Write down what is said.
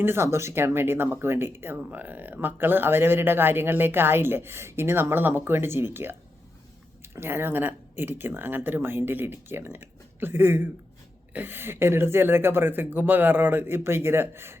ഇനി സന്തോഷിക്കാൻ വേണ്ടി നമുക്ക് വേണ്ടി മക്കൾ അവരവരുടെ കാര്യങ്ങളിലേക്കായില്ലേ, ഇനി നമ്മൾ നമുക്ക് വേണ്ടി ജീവിക്കുക. ഞാനും അങ്ങനെ ഇരിക്കുന്നു, അങ്ങനത്തെ ഒരു മൈൻഡിലിരിക്കുകയാണ് ഞാൻ. എന്റെ അടുത്ത് ചിലരൊക്കെ പറയും, സിങ്കുമ്മ കാരണമാണ് ഇപ്പം ഇങ്ങനെ.